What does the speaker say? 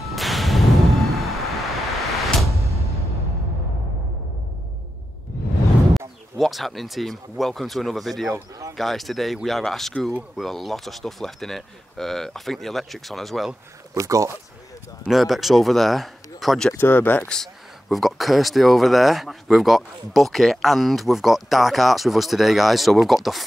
What's happening, team? Welcome to another video. Guys, today we are at a school with a lot of stuff left in it. I think the electric's on as well. We've got Nurbex over there, Project Urbex. We've got Kirsty over there, we've got Bucky, and we've got Dark Arts with us today, guys. So we've got the